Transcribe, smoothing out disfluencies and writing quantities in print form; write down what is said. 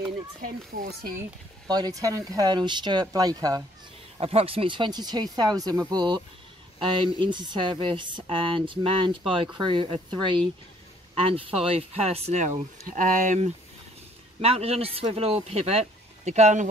In 1040 by Lieutenant Colonel Stuart Blaker. Approximately 22,000 were brought into service and manned by a crew of 3 and 5 personnel. Mounted on a swivel or pivot, the gun